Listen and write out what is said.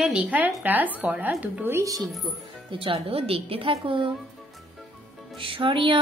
লেখা প্লাস পড়া দুটোই শিখবো। তো চলো দেখতে থাকো। সরিয়।